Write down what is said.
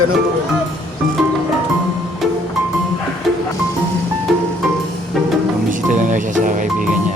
Bumisita lang daw siya sa kaibigan niya.